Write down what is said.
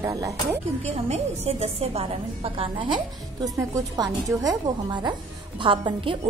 डाला है क्योंकि हमें इसे 10 से 12 मिनट पकाना है, तो उसमें कुछ पानी जो है वो हमारा भाप बनके।